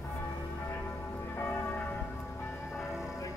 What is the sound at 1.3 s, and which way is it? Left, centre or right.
Church bell, left.